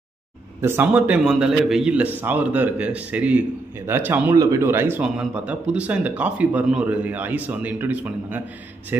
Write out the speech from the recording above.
இந்த summer time வந்தாலே வெயிலில் சாவறதா இருக்குது. சரி, ஏதாச்சும் அமுலில் போய்ட்டு ஒரு ஐஸ் வாங்கலான்னு பார்த்தா புதுசாக இந்த காஃபி பார்னு ஒரு ஐஸ் வந்து இன்ட்ரடியூஸ் பண்ணியிருந்தாங்க. சரி.